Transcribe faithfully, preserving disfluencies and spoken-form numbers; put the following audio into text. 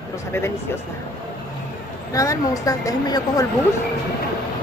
Pero sabe deliciosa. Nada, hermosa, déjenme yo cojo el bus.